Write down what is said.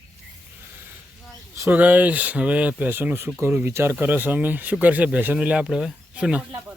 So guys, હવે ભેંસોનું શું કરવું વિચાર કરો છો અમે. શું કરશે ભેંસોનું? એટલે આપણે હવે શું ના?